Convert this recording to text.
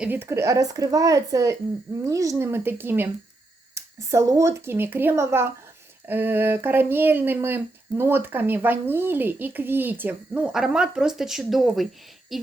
Розкривається ніжними такими солодкими, кремово-карамельними нотками ванілі і квітів. Ну, аромат просто чудовий. І